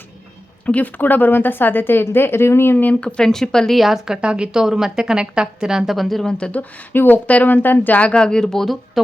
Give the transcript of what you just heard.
Gift ಕೂಡ ಬರುವಂಥ ಸಾಧ್ಯತೆ ಇದೆ. ರಿಯೂನಿಯನ್, ಫ್ರೆಂಡ್ಶಿಪ್ಪಲ್ಲಿ ಯಾರು ಕಟ್ಟಾಗಿತ್ತು ಅವರು ಮತ್ತೆ ಕನೆಕ್ಟ್ ಆಗ್ತೀರಾ ಅಂತ ಬಂದಿರುವಂಥದ್ದು. ನೀವು ಹೋಗ್ತಾ ಇರುವಂಥ ಜಾಗ ಆಗಿರ್ಬೋದು.